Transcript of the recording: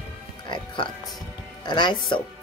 I cut and I sew.